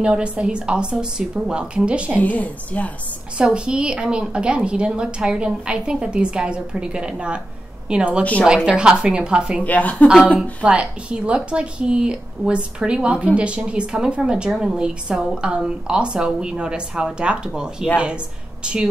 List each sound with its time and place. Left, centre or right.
0.0 s a woman's voice: centre
2.2 s a woman's voice: left
3.3 s a woman's voice: centre
8.2 s a woman's voice: centre
8.6 s a woman's voice: centre
9.7 s a woman's voice: left
10.6 s a woman's voice: centre